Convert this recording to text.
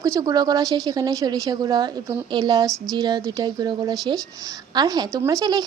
কিছু গুঁড়ো করা শেষ। এখানে সরিষা গুঁড়া এবং এলাচ জিরা দুটাই গুঁড়ো করা শেষ। আর হ্যাঁ, তোমরা চাইলে।